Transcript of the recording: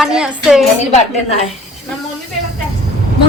পানি আছে। মনির বার্থডে নাই।